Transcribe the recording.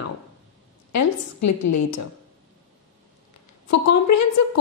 Else, click Later. For comprehensive